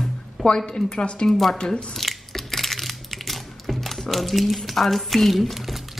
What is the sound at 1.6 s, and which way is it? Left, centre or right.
Speech, left.